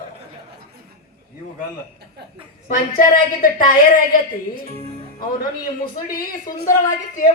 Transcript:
ಇವು ಗಲ್ಲ. ಪಂಚರ್ ಆಗಿದ್ದ ಟೈರ್ ಆಗೈತಿ. ಅವನು ಈ ಮುಸುಡಿ ಸುಂದರವಾಗಿ.